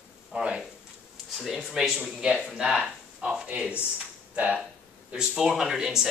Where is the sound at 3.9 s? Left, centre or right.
Centre.